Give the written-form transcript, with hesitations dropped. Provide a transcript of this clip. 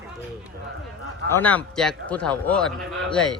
เอาน้ำแจกผู้เฒ่าโอ้อันเอื้อย